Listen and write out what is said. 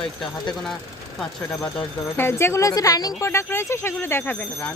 একটা হাতে গোনা 5-6টা বা 10-12টা। হ্যাঁ, যেগুলো হচ্ছে রানিং প্রোডাক্ট রয়েছে সেগুলো দেখাবেন।